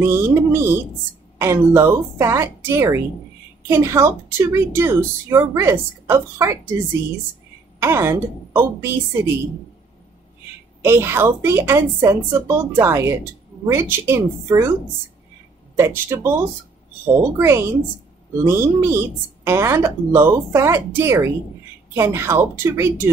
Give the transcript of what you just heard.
Lean meats and low-fat dairy can help to reduce your risk of heart disease and obesity. A healthy and sensible diet rich in fruits, vegetables, whole grains, lean meats, and low-fat dairy can help to reduce.